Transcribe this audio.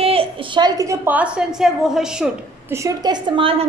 शैल की जो past tense है वो है शुड। तो शुड का इस्तेमाल हम